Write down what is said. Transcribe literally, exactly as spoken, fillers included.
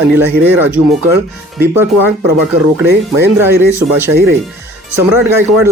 अनिल अहिरे, राजू मोकळ, दीपक वाघ, प्रभाकर रोकडे, महेंद्र आहिरे, सुभाष आहिरे, सम्राट गायकवाड.